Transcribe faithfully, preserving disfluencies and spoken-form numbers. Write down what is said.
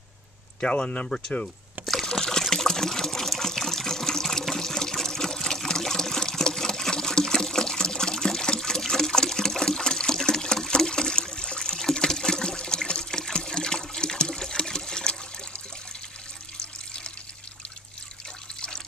Gallon number two.